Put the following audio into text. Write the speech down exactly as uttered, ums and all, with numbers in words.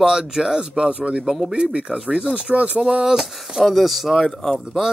Jazz Buzzworthy Bumblebee, because reasons, Transformers on this side of the box.